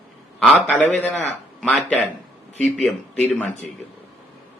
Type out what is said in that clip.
ആ തലവേദന മാറ്റാൻ CPM തീരുമാനിച്ചിരിക്കുന്നു.